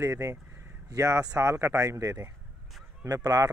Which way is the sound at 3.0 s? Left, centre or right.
Right.